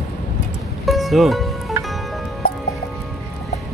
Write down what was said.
So.